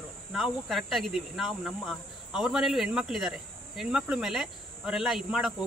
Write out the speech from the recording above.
ನಾವು ಕರೆಕ್ಟಾಗಿದ್ದೀವಿ. ನಾವು ನಮ್ಮ ಅವ್ರ ಮನೇಲೂ ಹೆಣ್ಮಕ್ಳಿದ್ದಾರೆ. ಹೆಣ್ಮಕ್ಳ ಮೇಲೆ ಅವರೆಲ್ಲ ಇದು ಮಾಡೋಕೆ.